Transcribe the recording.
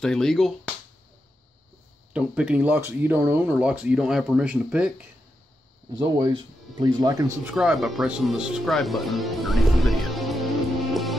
Stay legal. Don't pick any locks that you don't own or locks that you don't have permission to pick. As always, please like and subscribe by pressing the subscribe button underneath the video.